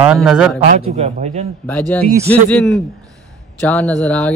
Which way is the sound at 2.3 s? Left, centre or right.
Centre.